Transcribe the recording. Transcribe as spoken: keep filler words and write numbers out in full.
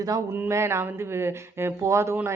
இதுதான் உண்மை, நான் வந்து போதும், நான்.